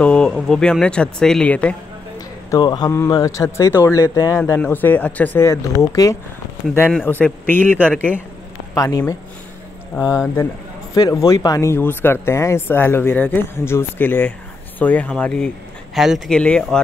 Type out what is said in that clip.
तो वो भी हमने छत से ही लिए थे। तो हम छत से ही तोड़ लेते हैं, then उसे अच्छे से धो के, then उसे पील करके पानी में, then फिर वही पानी यूज़ करते हैं इस एलोवेरा के जूस के लिए। सो ये हमारी हेल्थ के लिए और।